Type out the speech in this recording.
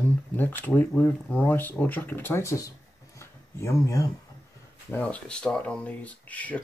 Next week with rice or jacket potatoes. Yum yum. Now let's get started on these chicken.